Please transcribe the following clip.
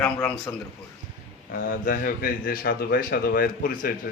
গ্রাম রামচন্দ্রপুর। যাই হোক, এই যে সাধু ভাইয়ের পরিচয়টা।